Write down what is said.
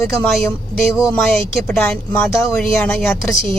സ്വാഭാവികമായും ദൈവവുമായി ഐക്യപ്പെടാൻ മാതാവ് വഴിയാണ് യാത്ര ചെയ്യുന്നത്.